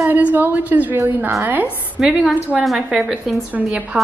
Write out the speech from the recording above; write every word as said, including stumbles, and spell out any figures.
As well, which is really nice. Moving on to one of my favorite things from the apartment.